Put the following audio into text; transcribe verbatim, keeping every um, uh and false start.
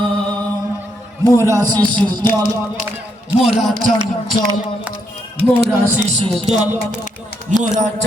মোরা শিশু দল, মোরা চঞ্চল, মোরা শিশু দল, মোরা।